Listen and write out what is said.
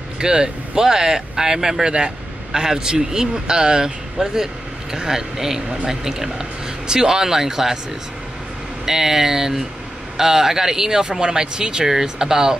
Good. But I remember that I have two, what is it? God dang, what am I thinking about? Two online classes. And I got an email from one of my teachers about